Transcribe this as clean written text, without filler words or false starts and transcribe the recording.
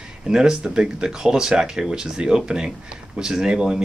And notice the cul-de-sac here, which is the opening, which is enabling me